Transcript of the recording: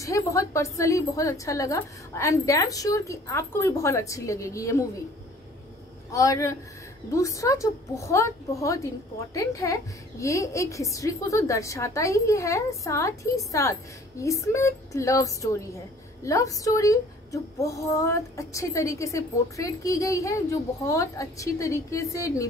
मुझे बहुत पर्सनली बहुत अच्छा लगा। I am damn sure कि आपको भी बहुत अच्छी लगेगी ये मूवी। और दूसरा जो बहुत बहुत इम्पोर्टेंट है, ये एक हिस्ट्री को तो दर्शाता ही है, साथ ही साथ इसमें एक लव स्टोरी है। लव स्टोरी जो बहुत अच्छे तरीके से पोर्ट्रेट की गई है, जो बहुत अच्छी तरीके से।